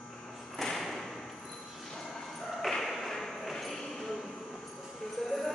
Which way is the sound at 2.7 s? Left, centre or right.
Centre.